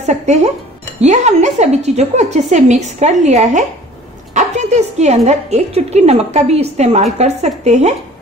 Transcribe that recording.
सकते हैं। यह हमने सभी चीजों को अच्छे से मिक्स कर लिया है। आप चाहें तो इसके अंदर एक चुटकी नमक का भी इस्तेमाल कर सकते हैं।